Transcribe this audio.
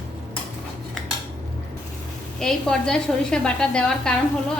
এই পর্যায়ে সরিষা বাটা দেওয়ার কারণ হলো